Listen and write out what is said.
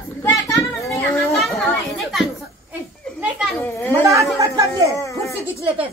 बे कानू नहीं, अहाँ कानू नहीं, नहीं कानू, नहीं कानू। मजाक मत करिए, कुर्सी खींच लेते।